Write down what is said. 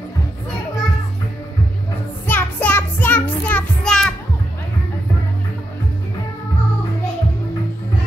Snap, snap, snap, snap, snap.